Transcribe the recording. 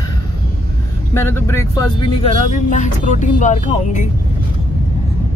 मैंने तो ब्रेकफास्ट भी नहीं करा, अभी max protein bar खाऊंगी।